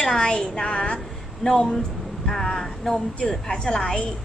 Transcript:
อะไรนะคะนมจืดพาสเจอไรส์